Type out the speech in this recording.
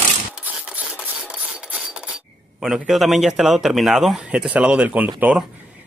Bueno, aquí quedó también ya este lado terminado. Este es el lado del conductor.